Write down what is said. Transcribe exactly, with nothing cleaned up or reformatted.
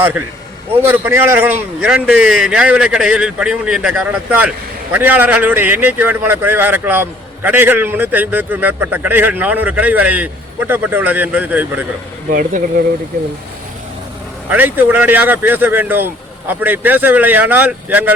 ஒவ்வொரு பணியாளர்களும் இரண்டு நியாய விலைக் கடைகளில் பணிபுரிகின்ற காரணத்தால் பணியாளர்களுடைய எண்ணிக்கை வேண்டுமான குறைவாக இருக்கலாம். கடைகள் முன்னூத்தி ஐம்பதுக்கும் மேற்பட்ட கடைகள் நானூறு கடை வரை பூட்டப்பட்டுள்ளது என்பதை தெரியப்படுகிறோம். இப்போ அடுத்த கட்ட நடவடிக்கை? அழைத்து உடனடியாக பேச வேண்டும். அப்படி பேசவில்லையானால் எங்கள்.